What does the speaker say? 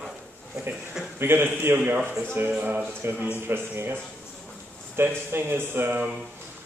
Okay, we got a theory after, so that's going to be interesting, I guess. Next thing is.